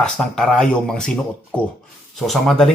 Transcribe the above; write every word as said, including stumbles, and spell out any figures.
Ng karayom ang sinuot ko. So sa madaling